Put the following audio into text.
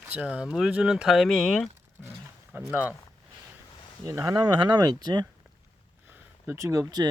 자, 물 주는 타이밍. 안 나. 얘는 하나만 있지? 저쪽에 없지?